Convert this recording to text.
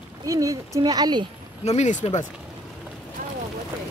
Hii ni timu ya Ali. No, mimi ni East Members.